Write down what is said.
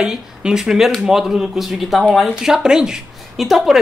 Aí nos primeiros módulos do curso de guitarra online tu já aprendes. Então, por